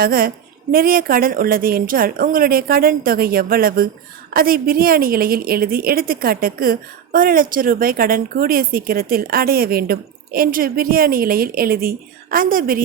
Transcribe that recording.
நிறைய கடன் உள்ளது என்றால் உங்களுடைய கடன் தொகை எவ்வளவு, அதை பிரியாணி இலையில் எழுதி எடுத்துக்காட்டுக்கு 1,00,000 ரூபாய் கடன் கூடிய சீக்கிரத்தில் அடைய வேண்டும் என்று பிரியாணி இலையில் எழுதி அந்த.